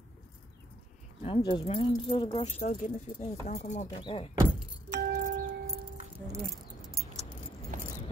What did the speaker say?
I'm just running to the grocery store, getting a few things. Don't come on back out. But yeah.